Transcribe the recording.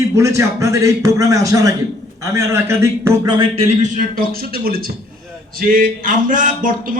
বলেছি আপনাদের এই প্রোগ্রামে আসার আগে, আমি আরো একাধিক প্রোগ্রামে টেলিভিশনের টকশোতে বলেছি যে আমরা বর্তমান।